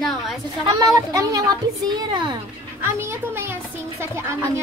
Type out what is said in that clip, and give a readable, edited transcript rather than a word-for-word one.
Não, essa é só uma A minha lapiseira. A minha também é assim, só que a minha.